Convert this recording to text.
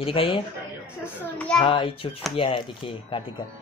ये दिखाइए। हाँ ये छुरछुरिया है, देखिए कार्तिक का।